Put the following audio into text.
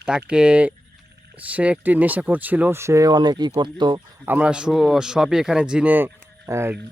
তাকে সে একটি নেশাখোর ছিল, সে অনেক ই করতো। আমরা সবই এখানে জিনে।